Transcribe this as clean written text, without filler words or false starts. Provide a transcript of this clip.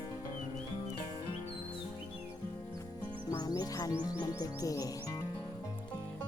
มาไม่ทันมันจะแก่